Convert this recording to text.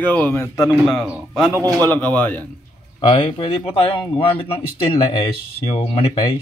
Ikaw, may tanong lang ako. Paano kung walang kawayan? Ay, pwede po tayong gumamit ng stainless, yung manipis.